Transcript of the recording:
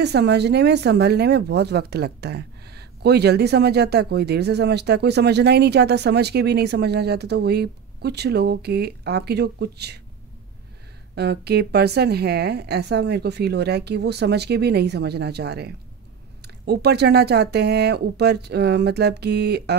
समझने में, संभलने में बहुत वक्त लगता है। कोई जल्दी समझ जाता है, कोई देर से समझता है, कोई समझना ही नहीं चाहता, समझ के भी नहीं समझना चाहता। तो वही कुछ लोगों की, आपकी जो कुछ के पर्सन है, ऐसा मेरे को फील हो रहा है कि वो समझ के भी नहीं समझना चाह रहे हैं, ऊपर चढ़ना चाहते हैं, ऊपर मतलब कि।